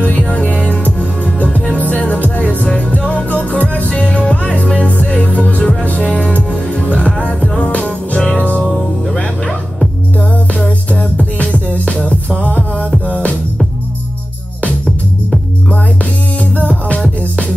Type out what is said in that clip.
Youngin'. The pimps and the players say don't go crushing. Wise men say fools are rushing, but I don't know. The rapper. The first that pleases the Father might be the hardest to.